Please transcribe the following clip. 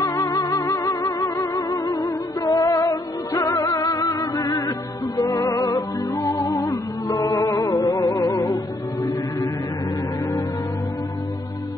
And tell me that you love me.